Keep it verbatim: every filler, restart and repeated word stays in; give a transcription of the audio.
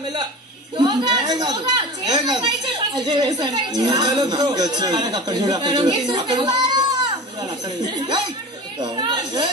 ఏం కాదు, ఏం కాదు. అదే వేసాను. అక్కడ చూడు, అక్కడ చూడు.